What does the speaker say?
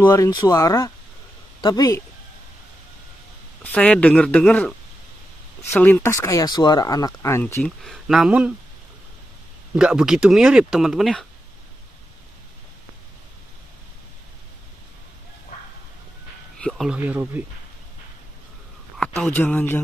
Ngeluarin suara, tapi saya denger-dengar selintas kayak suara anak anjing, namun nggak begitu mirip teman-teman ya. Ya Allah ya Robi. Atau jangan-jangan.